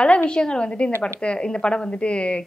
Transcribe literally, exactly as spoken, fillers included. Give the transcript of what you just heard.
பல விஷயங்கள் வந்துட்டு இந்த படத்தை இந்த படம் வந்துட்டு.